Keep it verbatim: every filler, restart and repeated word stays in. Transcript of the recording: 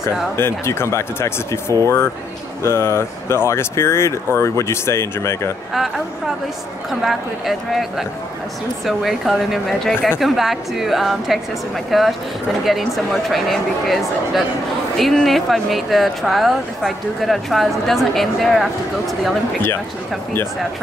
Okay. Then So, yeah. do you come back to Texas before the the August period, or would you stay in Jamaica? Uh, I would probably come back with Edric. Like, I feel so weird calling him Edric. I come back to um, Texas with my coach and get in some more training, because the, even if I make the trials, if I do get a trials, it doesn't end there. I have to go to the Olympics Yeah. to actually compete. Yeah. So.